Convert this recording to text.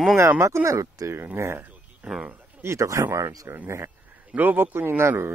桃が甘くなるっていうね、うん、いいところもあるんですけどね。老木になる。